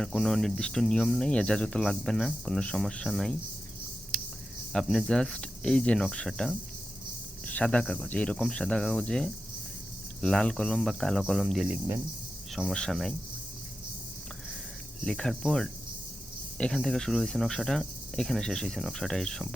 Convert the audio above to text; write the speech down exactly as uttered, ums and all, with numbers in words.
কোনো নির্দিষ্ট নিয়ম নেই, এজাজত লাগবে না, কোনো সমস্যা নাই। আপনি জাস্ট এই যে নকশাটা সাদা কাগজে, এরকম সাদা কাগজে লাল কলম বা কালো কলম দিয়ে লিখবেন, সমস্যা নাই। লেখার পর এখান থেকে শুরু হয়েছে নকশাটা, এখানে শেষ হয়েছে নকশাটা, এর সম্পর্কে।